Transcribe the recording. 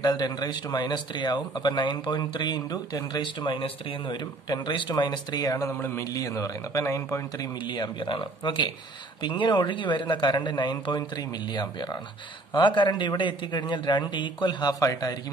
ഇട്ടാൽ 10 raise to -3 ആവും. അപ്പം 9.3 into 10 raise to -3 എന്ന് വരും. 10 raise to -3 ആണ് നമ്മൾ മില്ലി എന്ന് പറയുന്നത്. അപ്പം 9.3 മില്ലി ആംബിയർ ആണ്. ഓക്കെ, അപ്പം ഇങ്ങനെ ഒഴുകി വരുന്ന current 9.3 milli ampere ആണ്. ആ കറണ്ട് ഇവിടെ എത്തിക്കഴിഞ്ഞാൽ രണ്ട് ഈക്വൽ ഹാഫ് ആയിട്ടായിരിക്കും.